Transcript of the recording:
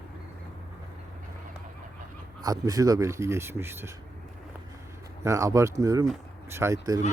60'ı da belki geçmiştir. Yani abartmıyorum, şahitlerim.